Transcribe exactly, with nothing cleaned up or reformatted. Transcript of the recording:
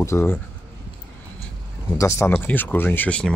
Буду... Достану книжку, уже ничего снимать.